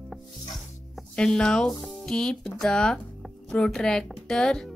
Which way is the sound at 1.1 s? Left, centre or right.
Centre.